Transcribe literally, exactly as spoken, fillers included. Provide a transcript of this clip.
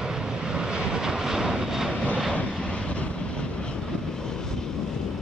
(no speech)